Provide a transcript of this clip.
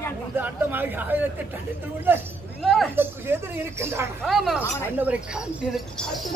இந்த அட்டமாக 1008 அண்டத்தில் உள்ள எதிரி இருக்கின்றான். அன்னவரை காண்பது.